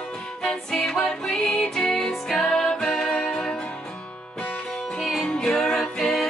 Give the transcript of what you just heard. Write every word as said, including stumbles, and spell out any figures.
And see what we discover. In Europe.